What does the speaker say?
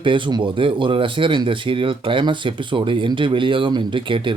பேசும்போது ஒரு ரசிகர் இந்த serial climax episode என்று வெளியாகும் என்று கேட்டிருந்தார்.